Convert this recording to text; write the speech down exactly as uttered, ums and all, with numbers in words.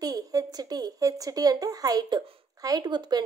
H T H T అంటే height. Height గుర్తుపెండి.